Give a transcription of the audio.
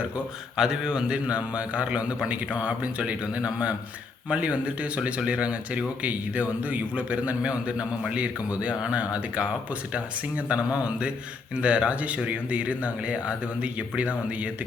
இருக்கோ அதுவே வந்து நம்ம காரில் வந்து பண்ணிக்கிட்டோம் அப்படின்னு சொல்லிட்டு வந்து நம்ம மல்லி வந்துட்டு சொல்லிடுறாங்க. சரி ஓகே, இதை வந்து இவ்வளோ பெருந்தன்மையாக வந்து நம்ம மல்லி இருக்கும்போது, ஆனால் அதுக்கு ஆப்போசிட்டாக அசிங்கத்தனமாக வந்து இந்த ராஜேஸ்வரி வந்து இருந்தாங்களே, அது வந்து எப்படி தான் வந்து ஏற்றுக்க.